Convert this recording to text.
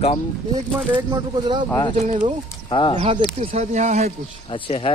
कम। एक मिनट रुको जरा, हाँ। चलने दो। हाँ। यहाँ देखते शायद यहाँ है कुछ। अच्छे है।